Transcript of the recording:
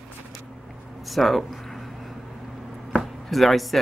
So, as I said,